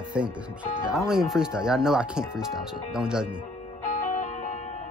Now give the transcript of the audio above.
Think or some shit. I don't even freestyle. Y'all know I can't freestyle, so don't judge me.